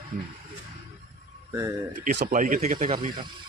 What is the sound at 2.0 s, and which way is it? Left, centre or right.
Speech, right.